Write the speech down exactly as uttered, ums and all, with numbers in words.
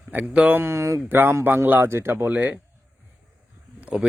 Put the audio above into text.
একদম গ্রাম বাংলা যেটা বলে।